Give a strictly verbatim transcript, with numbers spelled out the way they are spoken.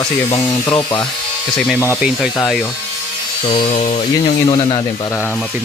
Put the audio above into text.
Kasi yung ibang tropa, kasi may mga painter tayo. So, yun yung inuna natin para mapin.